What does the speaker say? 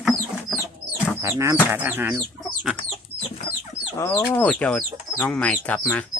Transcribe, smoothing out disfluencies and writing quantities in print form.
ขาดน้ำขาดอาหารลูกอ่ะ โอ้เจ้าน้องใหม่กลับมา